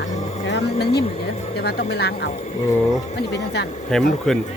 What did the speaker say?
แต่ว่ามันนิ่มอยู่เด้อแต่ว่าต้องไปล้างเอา โอ้ มันสิเป็นจังซั่น ให้มันขึ้น